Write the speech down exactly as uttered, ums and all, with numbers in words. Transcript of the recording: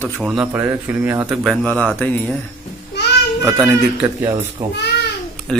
तो छोड़ना पड़ेगा। एक्चुअली में यहाँ तक वैन वाला आता ही नहीं है, पता नहीं दिक्कत क्या है उसको।